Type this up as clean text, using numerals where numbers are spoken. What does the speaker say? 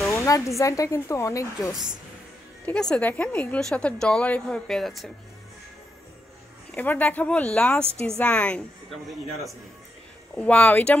ওনার ডিজাইনটা কিন্তু অনেক জোস, ঠিক আছে? দেখেন এগুলোর সাথে ডলার এভাবে পেয়ে যাচ্ছেন। এবার দেখাবো last design. Wow, এটার